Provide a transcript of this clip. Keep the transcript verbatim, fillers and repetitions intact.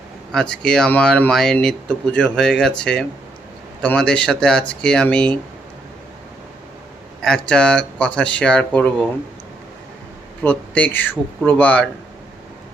আজকে আমার মায়ের নিত্য পুজো হয়ে গেছে। তোমাদের সাথে আজকে আমি একটা কথা শেয়ার করব। প্রত্যেক শুক্রবার।